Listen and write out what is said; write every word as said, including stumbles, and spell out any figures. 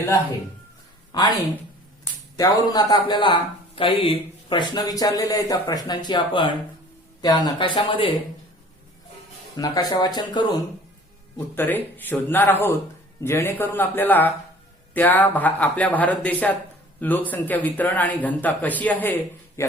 आहे आणि त्यावरून आता आपल्याला काही प्रश्न विचारलेले आहेत. त्या प्रश्नांची आपण त्या नकाशामध्ये नकाशा वाचन करून उत्तरे शोधणार आहोत, जेणेकरून आपल्याला त्या भा- आपल्या भारत देशात लोकसंख्या वितरण आणि घनता कशी आहे. या.